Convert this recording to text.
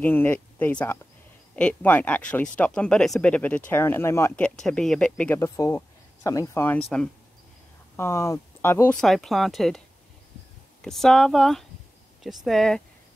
Digging these up. It won't actually stop them, but it's a bit of a deterrent, and they might get to be a bit bigger before something finds them. I've also planted cassava just there.